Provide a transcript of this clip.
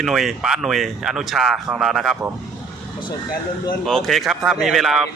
หนุ่ยป้าหนุ่ยอนุชาของเรานะครับผม ประสบการณ์ล้วนๆ โอเคครับ ถ้ามีเวลา